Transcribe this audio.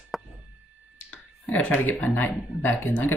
I gotta try to get my knight back in. I